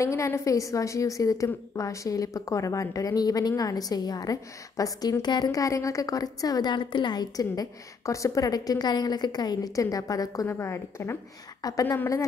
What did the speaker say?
ഞാൻ face wash use ചെയ്തിട്ടും wash ചെയ്യലിപ്പോൾ കുറവാണ് കേട്ടോ. ഞാൻ ഈവനിങ് ആണ് ചെയ്യാറ്. അപ്പോൾ സ്കിൻ കെയറും കാര്യങ്ങളൊക്കെ കുറച്ച് അവതാളത്തിലായിട്ടുണ്ട്. കുറച്ച് പ്രൊഡക്റ്റും കാര്യങ്ങളൊക്കെ കഴിഞ്ഞിട്ടുണ്ട്. അപ്പോൾ അതൊക്കെ ഒന്ന് മേടിക്കണം. അപ്പം നമ്മൾ.